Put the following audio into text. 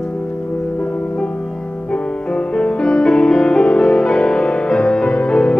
(no speech)